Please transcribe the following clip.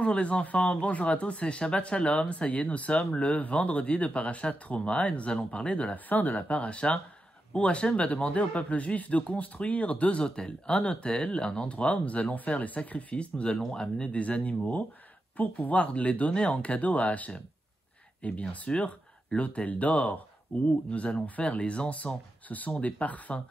Bonjour les enfants, bonjour à tous, c'est Shabbat Shalom. Ça y est, nous sommes le vendredi de Parashat Trouma et nous allons parler de la fin de la Parasha où Hachem va demander au peuple juif de construire deux autels. Un autel, un endroit où nous allons faire les sacrifices, nous allons amener des animaux pour pouvoir les donner en cadeau à Hachem. Et bien sûr, l'autel d'or où nous allons faire les encens, ce sont des parfums.